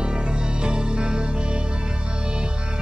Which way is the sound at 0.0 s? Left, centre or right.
Right.